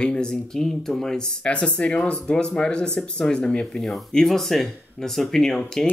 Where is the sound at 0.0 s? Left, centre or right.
Centre.